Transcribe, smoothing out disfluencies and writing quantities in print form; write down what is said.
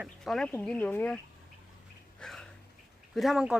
ตอนแรกผมยืนอยู่ตรงเนี้ย คือถ้ามังกร